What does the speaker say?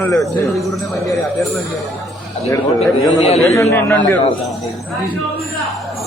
ശ്രീകുട്ടനെ വലിയ.